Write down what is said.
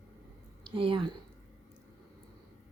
Ayan.